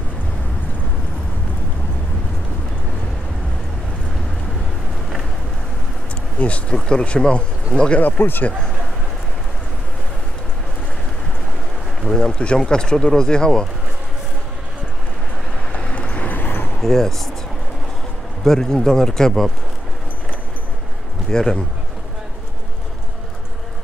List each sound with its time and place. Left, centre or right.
6.4 s speech: left
6.7 s speech: centre
8.0 s speech: left
12.1 s speech: centre
15.7 s vehicle: left
16.3 s a sound: left
16.8 s speech: centre
18.4 s speech: centre
21.3 s speech: centre